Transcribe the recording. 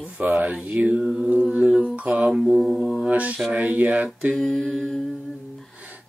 Vaj yus lub qhov muag saib yam twg.